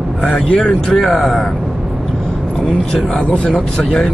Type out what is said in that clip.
Ayer entré a dos cenotes allá.